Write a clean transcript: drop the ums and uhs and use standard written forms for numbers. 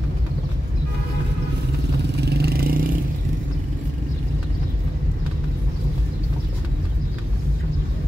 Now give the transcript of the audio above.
(no speech)